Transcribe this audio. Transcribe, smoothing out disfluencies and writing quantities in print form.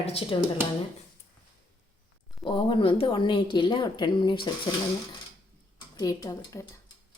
அடிச்சுட்டு வந்துடலாங்க. ஓவன் வந்து 180யில் ஒரு 10 மினிட்ஸ் வச்சிடலாங்க. ஹீட் ஆகட்டும்.